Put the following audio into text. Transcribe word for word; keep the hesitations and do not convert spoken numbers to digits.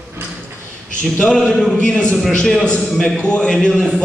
Shqiptarët e Luginës së Preshevës me kohë e lidhin.